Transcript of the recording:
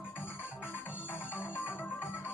(no speech)